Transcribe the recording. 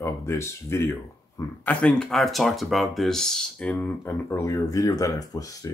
of this video. I think I've talked about this in an earlier video that I've posted.